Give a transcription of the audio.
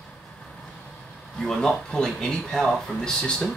You are not pulling any power from this system.